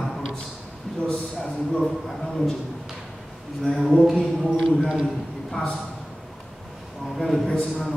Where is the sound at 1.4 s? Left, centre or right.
Centre.